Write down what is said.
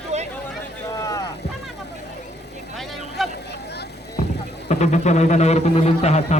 कबड्डीच्या मैदानावरती मुलींचा हा सामना.